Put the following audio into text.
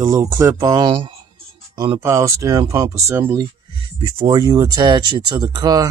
A little clip on the power steering pump assembly before you attach it to the car.